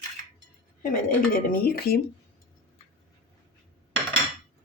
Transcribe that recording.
Hemen ellerimi yıkayayım.